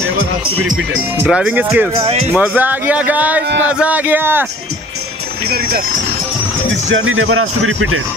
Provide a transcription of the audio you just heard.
Driving skills, मजा आ गया guys, मजा आ गया। इधर इधर। This journey never has to be repeated.